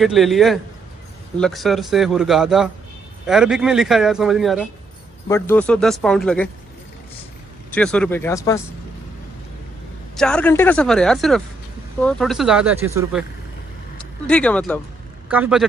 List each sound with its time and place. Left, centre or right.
0.0 s speech: centre
7.7 s speech: centre
10.1 s speech: centre
13.9 s speech: centre